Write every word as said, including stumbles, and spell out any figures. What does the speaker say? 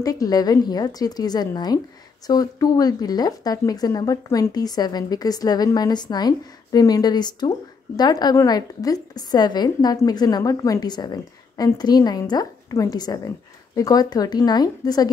Take eleven here, three threes are nine. So two will be left. That makes the number twenty-seven, because eleven minus nine, remainder is two. That I'm going to write with seven, that makes the number twenty-seven. And three nines are twenty-seven. We got thirty-nine. This again.